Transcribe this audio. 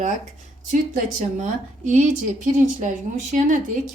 Sütlaçımı iyice pirinçler yumuşayana dek.